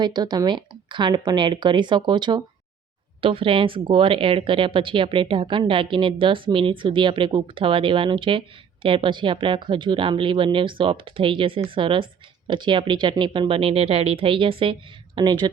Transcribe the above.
હોય તો તમે ખાંડ પણ એડ કરી શકો છો. તો ફ્રેન્ડ્સ, ગોળ એડ કર્યા પછી આપણે ઢાંકણ ઢાંકીને 10 મિનિટ સુધી આપણે કૂક થવા દેવાનું છે. ત્યાર પછી આપણા ખજૂર, આંબલી બંને સોફ્ટ થઈ જશે સરસ. પછી આપણી ચટણી પણ બનીને રેડી થઈ જશે. અને જો